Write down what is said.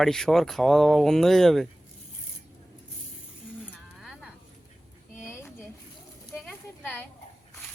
বাড়ির সবার খাওয়া দাওয়া বন্ধ হয়ে যাবে। না না, এই যে উঠে গেছে প্রায়।